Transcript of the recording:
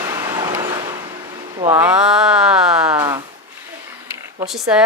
와, 멋있어요.